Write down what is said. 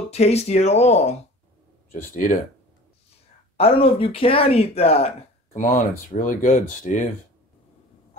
Tasty at all. Just eat it. I don't know if you can eat that. Come on, it's really good, Steve.